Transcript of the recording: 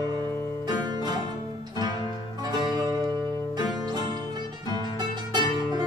(no speech)